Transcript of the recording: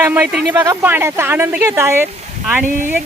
मैत्रिणी बघा पाण्याचा आनंद घेत आहेत आणि एक.